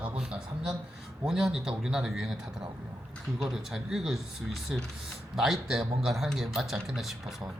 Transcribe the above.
보니까 3년, 5년 있다 우리나라 유행을 타더라고요. 그거를 잘 읽을 수 있을 나이 때 뭔가를 하는 게 맞지 않겠나 싶어서.